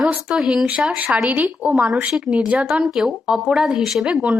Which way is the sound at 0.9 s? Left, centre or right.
Right.